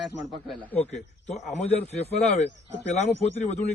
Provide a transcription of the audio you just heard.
મણ પકવેલા. ઓકે, તો આમાં જયારે થ્રેસર આવે તો પેલામાં ફોતરી વધુ.